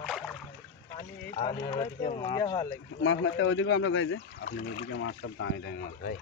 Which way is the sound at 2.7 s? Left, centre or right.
Left.